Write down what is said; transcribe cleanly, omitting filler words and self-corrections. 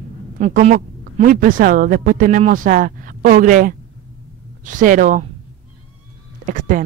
Un combo muy pesado. Después tenemos a Ogre 0 Extend.